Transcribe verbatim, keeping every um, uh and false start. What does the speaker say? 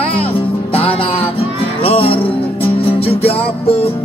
Tanam kelor juga.